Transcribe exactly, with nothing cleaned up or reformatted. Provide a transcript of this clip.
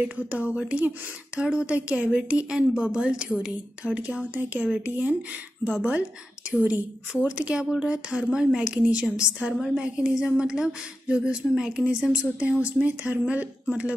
होता होगा, ठीक है। थर्ड होता है cavity and bubble theory. Third क्या होता है? Cavity and bubble theory. Fourth क्या बोल रहा है? Thermal mechanisms. Thermal mechanism मतलब जो भी उसमें मैकेनिज्म्स होते हैं उसमें थर्मल मतलब।